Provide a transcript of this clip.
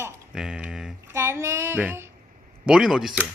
네. 그다음에 네. 머리는 어디 있어요?